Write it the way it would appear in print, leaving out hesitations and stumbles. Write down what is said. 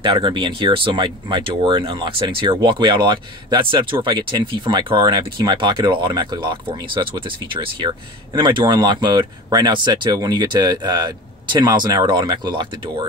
That are going to be in here. So my door and unlock settings here. Walkaway autolock. That's set up to where if I get 10 feet from my car and I have the key in my pocket, it'll automatically lock for me. So that's what this feature is here. And then my door unlock mode. Right now it's set to when you get to 10 miles an hour to automatically lock the door.